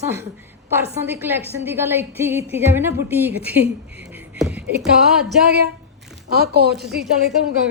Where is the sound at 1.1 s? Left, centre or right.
Centre.